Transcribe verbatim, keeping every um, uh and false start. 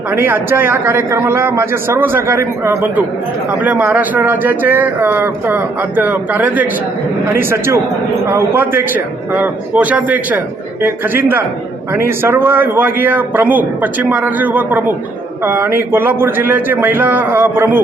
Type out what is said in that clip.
आणि आजच्या या कार्यक्रमाला माझे सर्व सहकारी अ, बंधू, आपल्या महाराष्ट्र राज्याचे अ, क- अध- कार्याध्यक्ष आणि सचिव, अ, उपाध्यक्ष, अ, कोषाध्यक्ष, एक खजिनदार आणि सर्व विभागीय प्रमुख, पश्चिम महाराष्ट्र विभाग प्रमुख अ, आणि कोल्हापूर जिल्ह्याचे महिला अ, प्रमुख.